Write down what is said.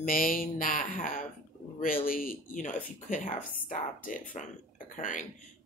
May not have really, you know, if you could have stopped it from occurring.